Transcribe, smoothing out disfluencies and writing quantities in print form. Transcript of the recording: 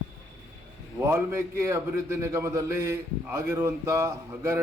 ವಾಲ್ಮೀಕಿ ಅಭಿವೃದ್ಧಿ ನಿಗಮದಲ್ಲಿ ಆಗಿರುವಂಥ ಹಗರಣ.